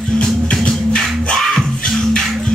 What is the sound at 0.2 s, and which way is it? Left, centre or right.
Music, centre.